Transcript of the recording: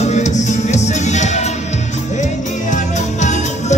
Que se vieron, ella lo mandó.